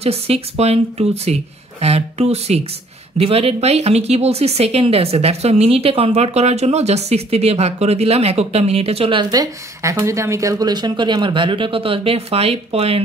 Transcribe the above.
6.26 divided by, আমি কি বলছি সেকেন্ডে আছে, that's why মিনিটে কনভার্ট করার জন্য জাস্ট 60 দিয়ে ভাগ করে দিলাম, এককটা মিনিটে চলে আসবে। এখন যদি আমি ক্যালকুলেশন করি আমার ভ্যালুটা কত আসবে, 5.